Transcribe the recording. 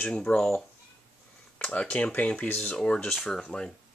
Dungeon Brawl campaign pieces, or just for my